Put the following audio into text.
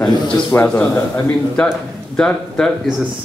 And just well done. I mean, that is a